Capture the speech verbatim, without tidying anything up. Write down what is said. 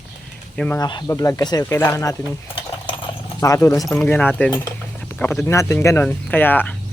Yung mga vlog kasi kailangan natin makatulong sa pamilya natin, sa kapatid natin, ganun. Kaya.